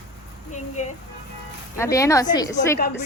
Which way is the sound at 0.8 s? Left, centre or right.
Centre.